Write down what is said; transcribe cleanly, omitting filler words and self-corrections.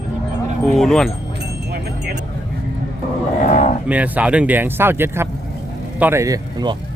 ปูนวล แม่สาวแดงๆ27ครับ ต่อได้ดิมันบอก